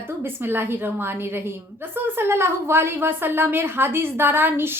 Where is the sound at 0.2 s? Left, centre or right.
Right.